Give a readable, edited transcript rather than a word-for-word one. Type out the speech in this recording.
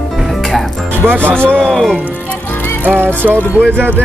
At camp. Shabbat Shalom! So all the boys out there.